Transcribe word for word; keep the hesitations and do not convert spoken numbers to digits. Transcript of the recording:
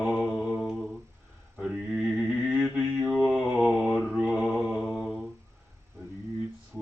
Рід Яра, рід.